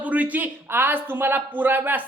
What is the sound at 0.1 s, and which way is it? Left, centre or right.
Speech, right.